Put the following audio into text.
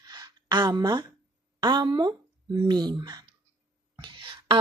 Ama, amo, mima.